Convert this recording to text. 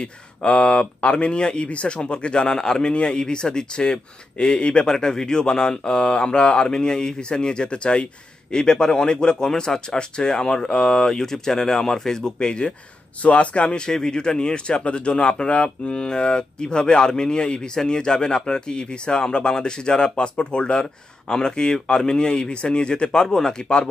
Armenia ই visa সম্পর্কে জানান, Armenia ই visa দিচ্ছে, এই ব্যাপারে একটা ভিডিও বানান, আমরা আর্মেনিয়া ই ভিসা নিয়ে যেতে চাই। এই ব্যাপারে অনেকগুলো কমেন্টস আসছে আমার ইউটিউব চ্যানেলে, আমার ফেসবুক পেজে। সো আজকে আমি সেই ভিডিওটা নিয়ে এসেছি আপনাদের জন্য। আপনারা কিভাবে আর্মেনিয়া ই ভিসা নিয়ে যাবেন, আপনারা কি ই ভিসা, আমরা বাংলাদেশি যারা পাসপোর্ট হোল্ডার, আমরা কি আর্মেনিয়া ই ভিসা নিয়ে যেতে পারবো নাকি পারবো?